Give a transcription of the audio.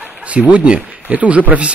Сегодня это уже профессионалы.